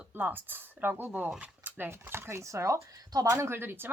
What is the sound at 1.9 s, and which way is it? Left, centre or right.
Speech, right.